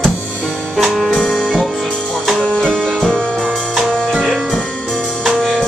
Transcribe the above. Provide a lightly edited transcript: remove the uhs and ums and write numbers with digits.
Folks are sports that touchdown. They did? Yeah.